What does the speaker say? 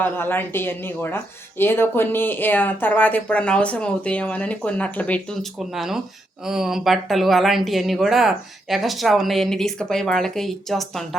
అలాంటివన్నీ కూడా ఏదో కొన్ని తర్వాత ఎప్పుడన్నా అవసరం అవుతాయేమోనని కొన్ని అట్లా పెట్టి ఉంచుకున్నాను. బట్టలు అలాంటివన్నీ కూడా ఎక్స్ట్రా ఉన్నాయన్నీ తీసుకుపోయి వాళ్ళకే ఇచ్చేస్తుంటా.